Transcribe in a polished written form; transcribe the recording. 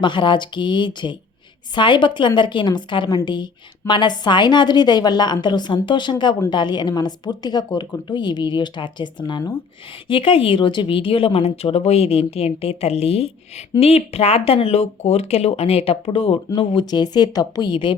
మహారాజ్కి జై. సాయి భక్తులందరికీ నమస్కారం అండి. మన సాయినాథుని దయ వల్ల అందరూ సంతోషంగా ఉండాలి అని మనస్ఫూర్తిగా కోరుకుంటూ ఈ వీడియో స్టార్ట్ చేస్తున్నాను. ఇక ఈరోజు వీడియోలో మనం చూడబోయేది ఏంటి అంటే, తల్లి నీ ప్రార్థనలు కోర్కెలు అనేటప్పుడు నువ్వు చేసే తప్పు ఇదే.